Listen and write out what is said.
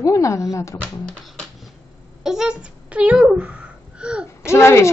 Другую надо, на другую. Is it blue? Человечка.